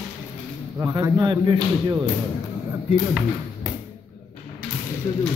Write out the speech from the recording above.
Проходная пешка делает. Вперёд.